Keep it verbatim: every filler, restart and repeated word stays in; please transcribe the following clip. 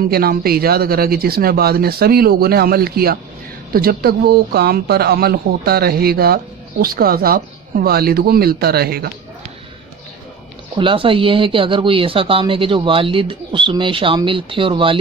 के नाम पे ईजाद करा कि जिसमें बाद में सभी लोगों ने अमल किया, तो जब तक वो काम पर अमल होता रहेगा उसका अज़ाब वालिद को मिलता रहेगा। खुलासा ये है कि अगर कोई ऐसा काम है कि जो वालिद उसमें शामिल थे और वालिद।